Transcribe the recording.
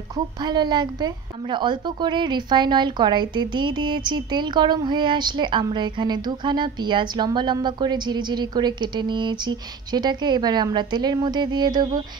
খুব ভালো লাগবে। আমরা অল্প করে রিফাইন অয়েল কড়াইতে দিয়ে দিয়েছি। তেল গরম হয়ে আসলে আমরা এখানে দুখানা পেঁয়াজ লম্বা লম্বা করে ঝিরিঝিরি করে কেটে নিয়েছি, সেটাকে এবারে আমরা তেলের মধ্যে দিয়ে দেবো।